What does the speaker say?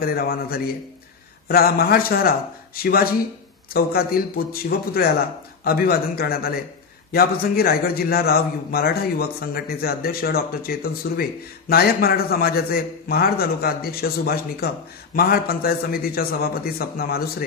रवाना झाली आहे. महाड शहरात शिवाजी चौकातील शिवपुतळ्याला अभिवादन करण्यात आले. याप्रसंगी रायगड जिल्हा राव मराठा युवक संघटनेचे अध्यक्ष डॉक्टर चेतन सुर्वे, नायक मराठा समाजाचे महाड तालुका अध्यक्ष सुभाष निकम, महाड पंचायत समितीच्या सभापती सपना मालुसरे.